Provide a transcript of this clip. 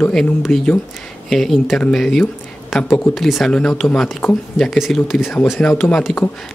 En un brillo intermedio. Tampoco utilizarlo en automático, ya que si lo utilizamos en automático.